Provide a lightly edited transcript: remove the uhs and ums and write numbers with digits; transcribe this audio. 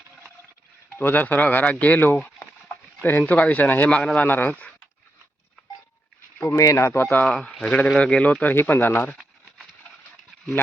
तो जर सरळ घरात गेलो तर ह्यांचो काय विषय नाही, हे मागणं जाणारच. तो मेन हा, तो आता इकडे तिकडे गेलो तर ही पण जाणार.